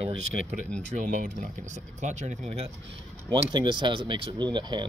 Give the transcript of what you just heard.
We're just going to put it in drill mode. We're not going to set the clutch or anything like that. One thing this has that makes it really